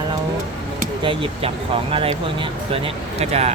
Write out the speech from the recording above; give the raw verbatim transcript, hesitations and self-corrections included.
เรา จะหยิบจับของอะไรพวกเนี้ยตัวเนี้ยก็จะ